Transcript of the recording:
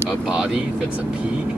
A body that's a pea?